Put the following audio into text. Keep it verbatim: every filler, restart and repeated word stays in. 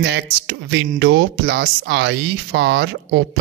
Next, window plus I for open.